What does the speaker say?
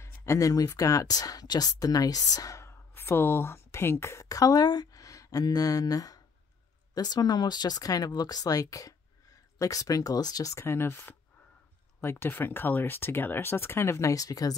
And then we've got just the nice full pink color. And then this one almost just kind of looks like sprinkles, just kind of like different colors together. So it's kind of nice because